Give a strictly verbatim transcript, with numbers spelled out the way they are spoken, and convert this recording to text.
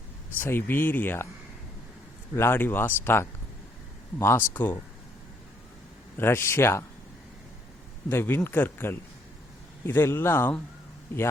Siberia, Vladivostok, Moscow, Russia, இந்த விண்கற்கள் இதெல்லாம்.